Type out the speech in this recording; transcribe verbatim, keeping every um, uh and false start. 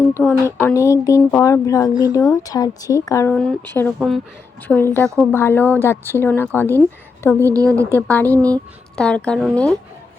কিন্তু আমি অনেক দিন পর ভ্লগ ভিডিও ছাড়ছি, কারণ সেরকম শরীরটা খুব ভালো যাচ্ছিল না কদিন, তো ভিডিও দিতে পারিনি তার কারণে।